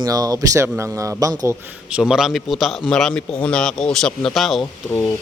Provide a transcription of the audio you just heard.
Officer ng bangko. So marami po akong nakakausap na tao through